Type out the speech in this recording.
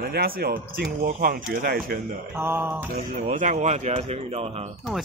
人家是有进窝矿决赛圈的。哦，就是我是在窝矿决赛圈遇到他。那么。